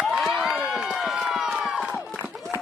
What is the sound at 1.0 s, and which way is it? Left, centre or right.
Run, centre.